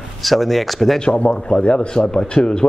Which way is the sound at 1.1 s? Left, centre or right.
Left.